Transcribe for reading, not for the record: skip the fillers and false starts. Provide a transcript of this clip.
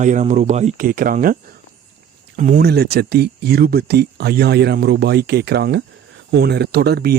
ரூபாய் கேட்குறாங்க. 3,25,000 ரூபாய் கேட்குறாங்க. ஓனர் தொடர்பு.